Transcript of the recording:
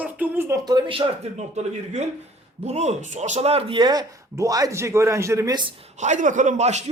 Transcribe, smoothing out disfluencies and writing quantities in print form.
Korktuğumuz noktalama işaretidir noktalı virgül. Bunu sorsalar diye dua edecek öğrencilerimiz. Haydi bakalım başlıyor.